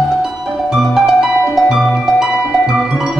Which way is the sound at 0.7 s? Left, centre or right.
Centre.